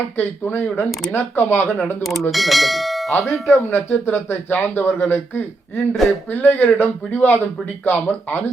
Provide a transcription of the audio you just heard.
வாழ்க்கை துணையுடன் இணக்கமாக நடந்து கொள்வது நல்லது. அவிட்டம் நட்சத்திரத்தை சார்ந்தவர்களுக்கு இன்று பிள்ளைகளிடம் பிடிவாதம் பிடிக்காமல்